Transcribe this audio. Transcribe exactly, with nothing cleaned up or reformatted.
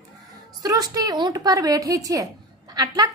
સૃષ્ટિ ઊંટ પર બેઠી છે. આટલા.